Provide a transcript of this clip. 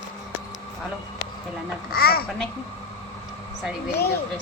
હાલો, પેલા નખ સાફ કરી નાખી, સાડી પહેરી.